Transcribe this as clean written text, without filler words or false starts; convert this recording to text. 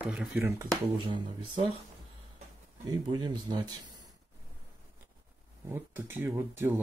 Фотографируем, как положено, на весах. И будем знать. Вот такие вот дела.